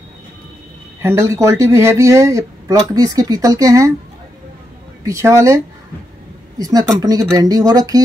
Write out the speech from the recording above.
Handle की quality भी heavy है। ये प्लग भी इसके पीतल के हैं पीछे वाले। इसमें कंपनी की ब्रांडिंग हो रखी।